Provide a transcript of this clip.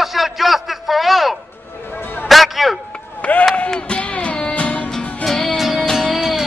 Social justice for all. Thank you.